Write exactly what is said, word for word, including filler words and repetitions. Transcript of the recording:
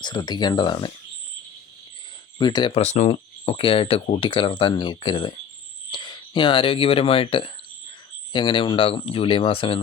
ശ്രദ്ധിക്കേണ്ടതാണ്. വീട്ടിലെ പ്രശ്നവും ഒക്കെയായിട്ട് കൂട്ടിക്കലർത്താൻ നിൽക്കരുത്. ഇനി ആരോഗ്യപരമായിട്ട് എങ്ങനെ ഉണ്ടാകും ജൂലൈ മാസം എന്ന്.